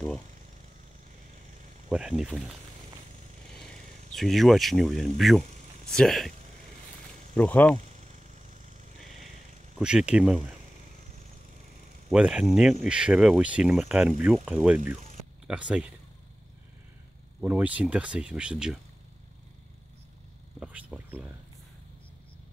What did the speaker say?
Wa rḥenni ifunasen. S ijj wa ččen iwdan, bio, ṣiḥḥi. Ruxa, kulci kimawi. Wa d rḥenni i ccabab wa yessinen mi qqaren bio, qa d wa d bio. Axsayt. Wen wa yessin taxsayt mamec teǧǧa. Aqc tbarek Allah.